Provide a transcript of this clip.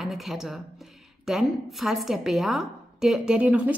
Eine Kette. Denn falls der Bär, der dir noch nicht